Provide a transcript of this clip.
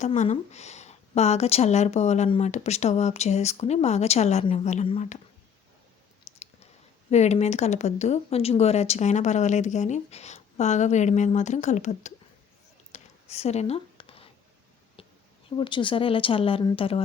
మనం బాగా చల్లారిపోవాలన్నమాట. ఇప్పుడు స్టవ్ ఆఫ్ చేసేసుకుని బాగా చల్లారనివ్వాలన్నమాట. వేడి మీద కలపొద్దు, కొంచెం గోరెచ్చగా అయినా పర్వాలేదు కానీ బాగా వేడి మీద మాత్రం కలపొద్దు, సరేనా? ఇప్పుడు చూసారా, ఇలా చల్లారిన తర్వాత.